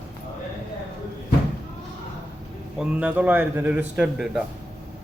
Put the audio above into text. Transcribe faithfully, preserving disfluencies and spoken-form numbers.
ഒന്ന് തൊള്ളായിരത്തിന്റെ ഒരു സ്റ്റഡ് കേട്ടോ.